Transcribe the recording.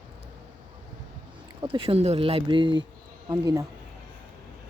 কত সুন্দর লাইব্রেরি আঙ্গিনা।